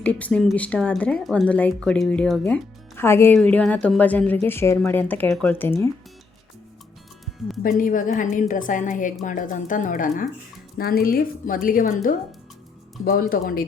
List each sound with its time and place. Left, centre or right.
0.0 s speech: centre
7.6 s a woman's voice: left
13.1 s a woman's voice: left